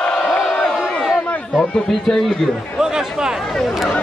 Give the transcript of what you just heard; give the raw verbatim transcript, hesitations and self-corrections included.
Solta o beat aí, Gui. Ô, Gaspar.